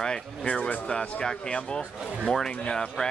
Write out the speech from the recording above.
Right, here with Scott Campbell, morning.